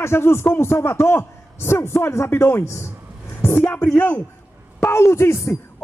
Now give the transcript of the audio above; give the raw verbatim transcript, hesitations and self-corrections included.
Jesus como Salvador, seus olhos abrirão, se abrirão. Paulo disse: